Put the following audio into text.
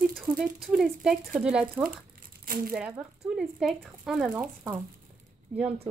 Trouver tous les spectres de la tour. Donc vous allez avoir tous les spectres en avance, enfin bientôt.